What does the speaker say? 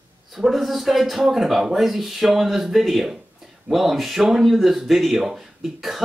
So what is this guy talking about? Why is he showing this video? Well, I'm showing you this video because